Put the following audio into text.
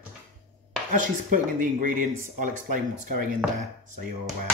As she's putting in the ingredients, I'll explain what's going in there so you're aware.